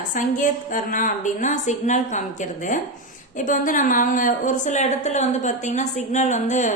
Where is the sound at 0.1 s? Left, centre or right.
Left.